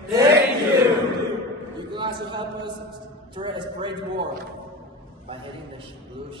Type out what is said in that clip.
Thank you! You can also help us to spread the word by hitting the blue.